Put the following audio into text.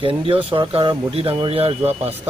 কেন্দ্ৰীয় চৰকাৰৰ মোদী ডাঙৰীয়াৰ যোৱা 5টা।